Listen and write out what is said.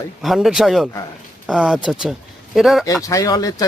100 শাহিওয়াল। হ্যাঁ। আচ্ছা আচ্ছা, এটার এই শাহিওয়ালের।